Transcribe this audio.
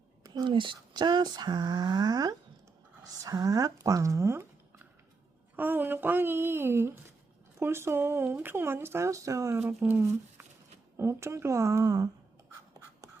행운의 숫자 4, 4, 꽝. 아, 오늘 꽝이 벌써 엄청 많이 쌓였어요, 여러분. 어쩜 좋아.